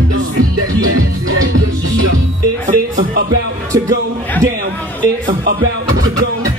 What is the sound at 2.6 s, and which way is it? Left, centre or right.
Music, right.